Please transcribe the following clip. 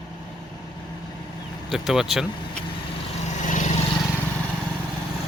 দেখতে পাচ্ছেন।